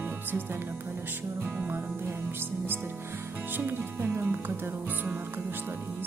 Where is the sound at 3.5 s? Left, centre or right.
Right.